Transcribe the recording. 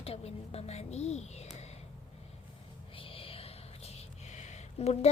จะเป็นประมาณนี้ หมุนได้